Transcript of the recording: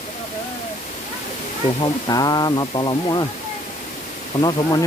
Tus ho tav no tod los muaj na. Qhov no saud mas.